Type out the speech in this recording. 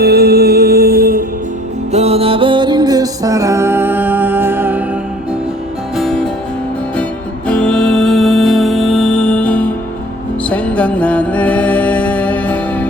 떠나버린 그 사람 생각나네.